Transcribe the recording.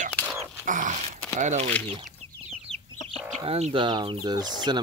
Right over here. And the cinnamon.